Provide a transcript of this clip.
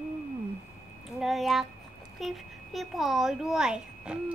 เรารักพี่พลอยด้วย